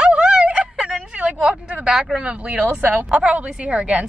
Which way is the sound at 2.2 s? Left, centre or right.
Right.